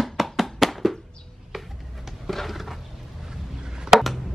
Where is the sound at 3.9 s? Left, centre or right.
Centre.